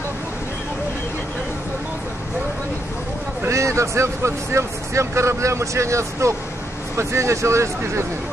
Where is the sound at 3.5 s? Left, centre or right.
Right.